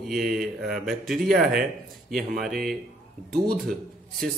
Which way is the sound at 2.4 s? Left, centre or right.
Centre.